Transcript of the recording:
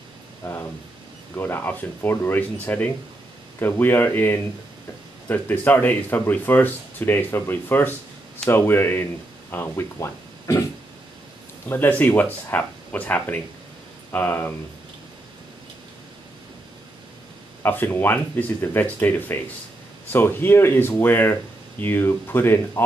Go down option 4, duration setting, because we are in, the start date is February 1st, today is February 1st, so we're in week 1. But let's see what's happening. Option 1, this is the vegetative phase. So here is where you put in